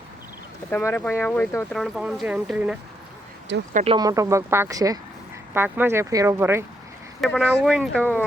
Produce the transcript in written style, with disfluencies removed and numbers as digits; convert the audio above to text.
તમારે પણ આવવું હોય તો 3 પાઉન્ડ છે એન્ટ્રીના. જો, કેટલો મોટો પાર્ક છે. પાર્કમાં છે ફેરો ભરાય. પણ આવવું હોય ને તો.